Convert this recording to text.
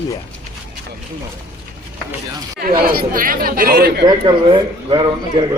அவர் கேட்கறது வேற ஒண்ணும் கேட்கல.